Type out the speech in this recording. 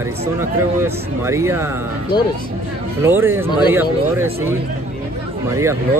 Arizona creo es María Flores. Flores, María Flores, sí. María Flores.